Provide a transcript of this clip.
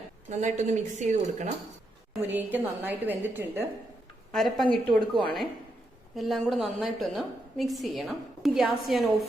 നന്നായിട്ടൊന്ന് മിക്സ് ചെയ്ത് കൊടുക്കണം. മുരിങ്ങയ്ക്ക നന്നായിട്ട് വെന്തിട്ടുണ്ട്. അരപ്പങ്ങ് ഇട്ട് കൊടുക്കുവാണേ. എല്ലാം കൂടെ നന്നായിട്ടൊന്ന് മിക്സ് ചെയ്യണം. ഗ്യാസ് ഞാൻ ഓഫ്